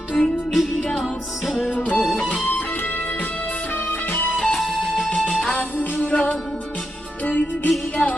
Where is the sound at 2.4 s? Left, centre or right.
Left.